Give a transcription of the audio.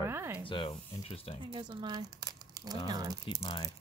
Right. So interesting. That goes with my So I will keep my.